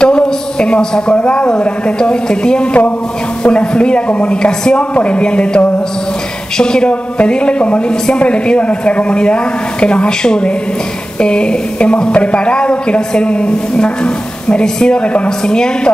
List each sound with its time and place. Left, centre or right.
0.0 s a sound: left
1.1 s a woman's voice: left
6.6 s a woman's voice: left